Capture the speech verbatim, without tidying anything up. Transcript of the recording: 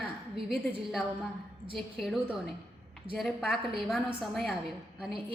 વિવિધ જિલ્લાઓમાં જે ખેડૂતોને જ્યારે પાક લેવાનો સમય આવ્યો અને.